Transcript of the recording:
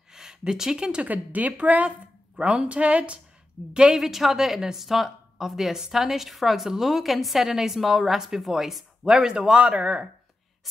The chicken took a deep breath, grunted, gave each other of the astonished frogs a look, and said in a small raspy voice, "Where is the water?"